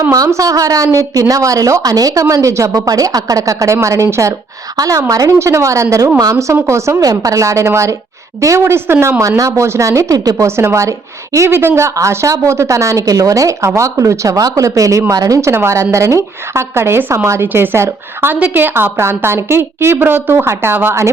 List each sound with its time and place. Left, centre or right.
0.3 s a woman's voice: right
2.3 s speech: right
4.8 s a woman's voice: right
5.4 s speech: right
8.6 s a woman's voice: right
11.9 s a woman's voice: right
18.3 s a woman's voice: right